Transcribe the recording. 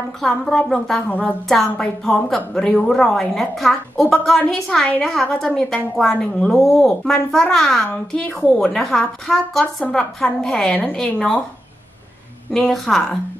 คล้ำรอบดวงตาของเราจางไปพร้อมกับริ้วรอยนะคะ อุปกรณ์ที่ใช้นะคะก็จะมีแตงกวา1ลูก มันฝรั่งที่ขูดนะคะ ผ้าก๊อซสำหรับพันแผลนั่นเองเนาะ นี่ค่ะ